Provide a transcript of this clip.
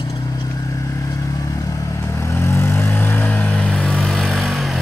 (no speech)